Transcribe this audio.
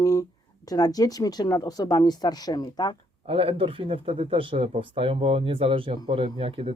czy nad dziećmi, czy nad osobami starszymi, tak? Ale endorfiny wtedy też powstają, bo niezależnie od pory dnia, kiedy